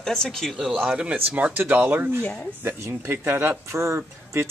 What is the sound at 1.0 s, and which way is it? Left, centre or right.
Speech, right.